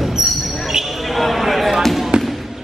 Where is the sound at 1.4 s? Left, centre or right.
Centre.